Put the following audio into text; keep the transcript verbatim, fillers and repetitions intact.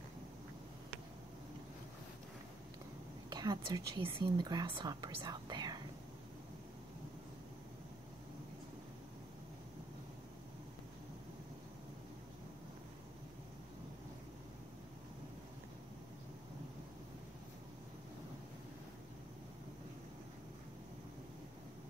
The cats are chasing the grasshoppers out there.